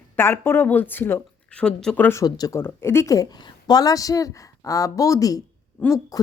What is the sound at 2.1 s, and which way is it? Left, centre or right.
Speech, left.